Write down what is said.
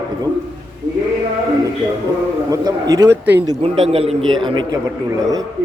இதோ அமைக்க வேண்டும். மொத்தம் 25 குண்டங்கள் இங்கே அமைக்கப்பட்டுள்ளது.